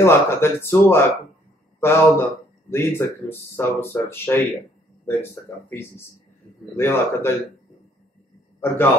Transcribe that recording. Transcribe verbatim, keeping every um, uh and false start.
Lielākā daļa cilvēku pelna līdzekļus savus ar šejieni, nevis tā kā fiziski. Mhm. Lielākā daļa ar galvu.